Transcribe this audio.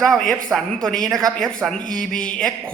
เจ้า Epson ตัวนี้นะครับ Epson EBX.